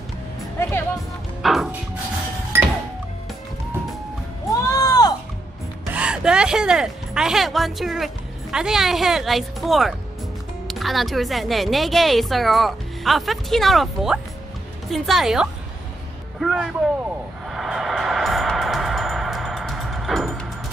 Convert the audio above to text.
Okay, one more. Whoa! Did I hit it? I hit 1, 2, 3. I think I hit like 4. 하나, 둘, 셋, 넷. 네 개 있어요. 아, 15 out of 4? 진짜예요? 플레이버.